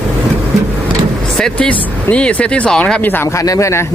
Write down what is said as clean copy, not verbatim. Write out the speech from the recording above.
เซตที่นี่เซตที่2นะครับมี3คันนะเพื่อนนะ